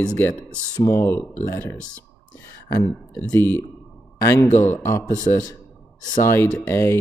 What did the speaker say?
Get small letters. And the angle opposite side A.